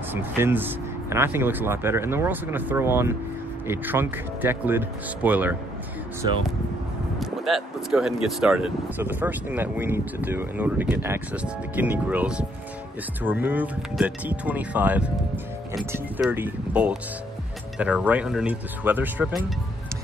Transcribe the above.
Some fins, and I think it looks a lot better. And then we're also gonna throw on a trunk decklid spoiler. So with that, let's go ahead and get started. So the first thing that we need to do in order to get access to the kidney grills is to remove the T25 and T30 bolts that are right underneath this weather stripping.